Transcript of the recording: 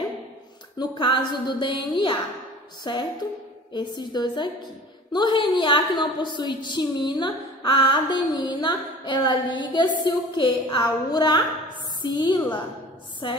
No caso do DNA, certo? Esses dois aqui. No RNA que não possui timina, a adenina, ela liga-se o quê? A uracila, certo?